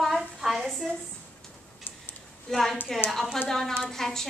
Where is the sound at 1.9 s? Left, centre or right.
Left.